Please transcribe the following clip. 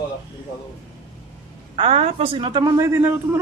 Ah, pues si no te mando el dinero, tú no.